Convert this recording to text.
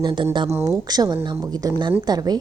ದಿನದಿಂದ ಮೋಕ್ಷವನ್ನು ಮುಗಿದ ನಂತರವೇ.